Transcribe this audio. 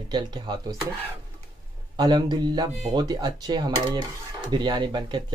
हल्के हल्के हाथों से। अल्हम्दुलिल्लाह बहुत ही अच्छे हमारे ये बिरयानी बनकर।